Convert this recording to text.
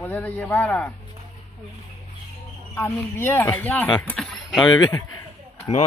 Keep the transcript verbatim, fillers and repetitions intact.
Poderle llevar a, a mi vieja ya. A mi vieja. No.